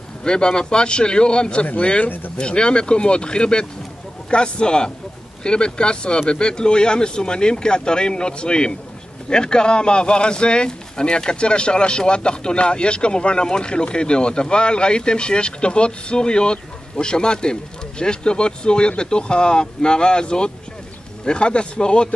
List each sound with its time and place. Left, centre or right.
0.2 s speech: left